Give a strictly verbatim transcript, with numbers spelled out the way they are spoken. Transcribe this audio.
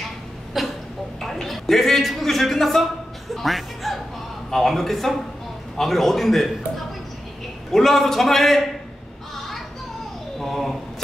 대세의 축구 교실 끝났어? 아, 완벽했어? 아, 그래. 어딘데? 올라와서 전화해. 아, 알았어. 어.